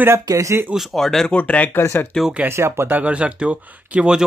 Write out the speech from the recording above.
फिर आप कैसे उस ऑर्डर को ट्रैक कर सकते हो, कैसे आप पता कर सकते हो कि वो जो